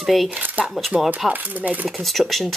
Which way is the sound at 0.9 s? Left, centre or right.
Centre.